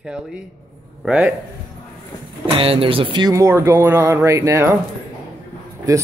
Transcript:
Kelly, right? And there's a few more going on right now. This